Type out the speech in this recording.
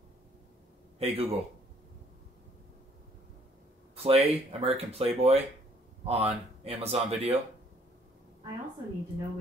Hey Google, play American Playboy on Amazon Video. I also need to know.